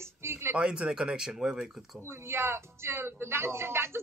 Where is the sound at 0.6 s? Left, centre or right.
Centre.